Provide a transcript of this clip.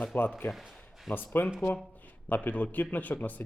Накладки на спинку, на підлокітничок, на.